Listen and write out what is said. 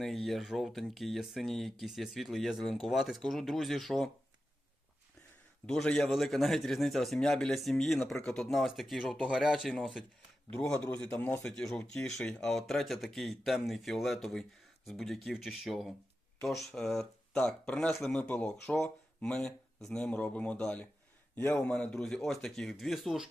Є жовтенький, є синій якийсь, є світлий, є зеленкуватий. Скажу, друзі, що дуже є велика навіть різниця сім'я біля сім'ї. Наприклад, одна ось такий жовто-гарячий носить, друга, друзі, там носить жовтіший, а от третя такий темний фіолетовий з будь-яків чи з чого. Тож, так, принесли ми пилок. Що ми з ним робимо далі? Є у мене, друзі, ось таких дві сушки.